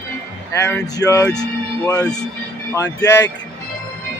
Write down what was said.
Aaron Judge was on deck.